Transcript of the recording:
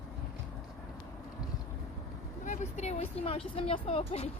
Давай быстрее его снимаем, сейчас на меня снова полетит.